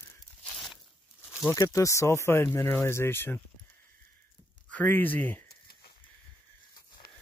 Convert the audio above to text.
Look at this sulfide mineralization. Crazy.